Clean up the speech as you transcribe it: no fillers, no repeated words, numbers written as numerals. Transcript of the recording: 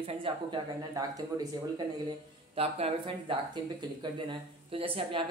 Friends आपको क्या करना है, डार्क थीम को डिसेबल करने के लिए तो आपको यहाँ पे friends dark theme पे क्लिक कर देना है। तो जैसे आप यहाँ पे